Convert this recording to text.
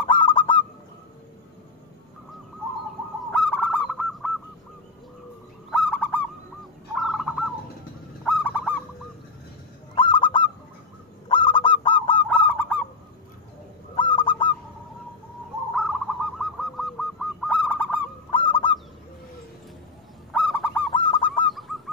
(no speech)